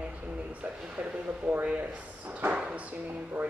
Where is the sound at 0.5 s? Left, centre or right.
Right.